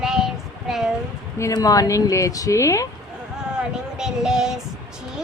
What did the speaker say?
Friends. నేను morning లేచి. Morning లేచి.